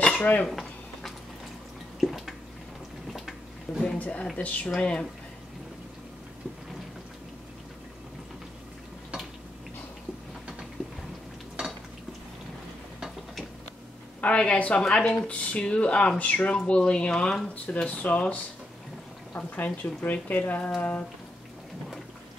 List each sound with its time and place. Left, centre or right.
0.0 s dishes: left
0.5 s a sound: centre
2.0 s drip: centre
3.1 s a sound: centre
4.0 s speech: left
4.7 s speech: centre
14.2 s speech: left
14.9 s speech: centre
15.2 s speech: left
17.8 s speech: left